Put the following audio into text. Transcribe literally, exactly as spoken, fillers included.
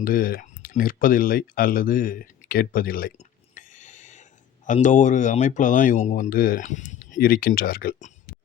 வந்து நிற்பதில்லை அல்லது கேட்பதில்லை. அந்த ஒரு அமைப்பில் தான் இவங்க வந்து இருக்கின்றார்கள்.